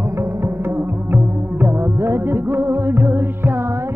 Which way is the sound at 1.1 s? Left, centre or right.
Right.